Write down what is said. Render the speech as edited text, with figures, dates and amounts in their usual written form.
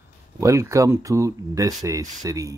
Welcome to Dessie City.